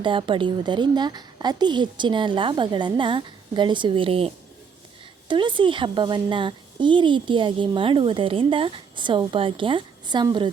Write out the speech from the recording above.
ಪಡೆಯುವುದರಿಂದ ಅತಿ ಹೆಚ್ಚಿನ ಲಾಭಗಳನ್ನು ಗಳಿಸುವಿರಿ. ತುಳಸಿ ಹಬ್ಬವನ್ನು ಈ ರೀತಿಯಾಗಿ ಮಾಡುವುದರಿಂದ ಸೌಭಾಗ್ಯ, ಸಮೃದ್ಧಿ.